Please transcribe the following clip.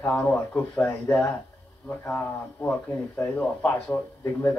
Aan u arko faa'iidaa, markaan u arko inay faa'iido u anfacayso degmada.